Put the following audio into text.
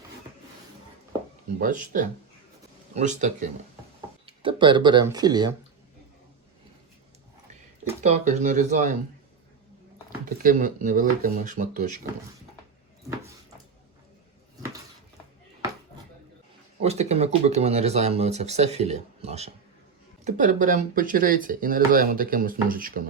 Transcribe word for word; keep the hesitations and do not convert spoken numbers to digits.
Бачите? Ось такими. Тепер беремо філе і також нарізаємо такими невеликими шматочками. Ось такими кубиками нарізаємо це все філе наше. Тепер беремо печериці і нарізаємо такими смужечками.